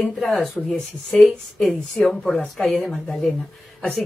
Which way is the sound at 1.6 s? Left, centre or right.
Left.